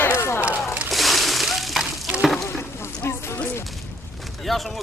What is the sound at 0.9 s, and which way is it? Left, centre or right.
Splash, centre.